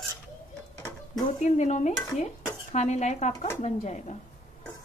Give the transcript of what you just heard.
2-3 दिनों में ये खाने लायक आपका बन जाएगा।